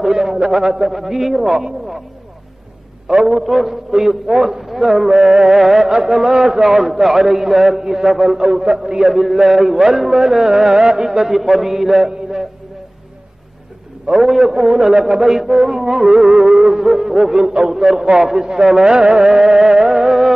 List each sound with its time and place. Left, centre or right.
0.0 s a sound: centre
0.4 s music: right
0.8 s music: centre
3.1 s music: right
3.4 s music: centre
8.1 s a man's voice: centre
8.4 s music: right
9.0 s a man's voice: centre
9.4 s music: centre; by 11.1 s right
11.1 s music: centre
14.2 s music: centre
14.5 s music: right
17.6 s music: centre
20.1 s music: centre